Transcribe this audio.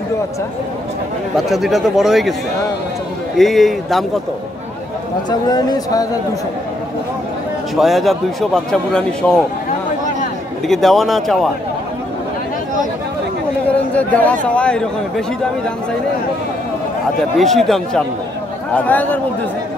বাচ্চা দুইটা তো বড় হয়ে গেছে। এই দাম কত? বাচ্চা বুড়ানি 6200। 6200 বাচ্চা বুড়ানি সহ। এটা কি দেওয়া না চাওয়া? মনে করেন যে দেওয়া চাওয়া এরকম, বেশি দামি দাম চাই না। আচ্ছা, বেশি দাম চান না। 6000 বলতেছে।